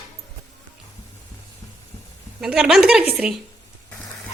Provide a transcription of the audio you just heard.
बंद कर, बंद कर किसरी।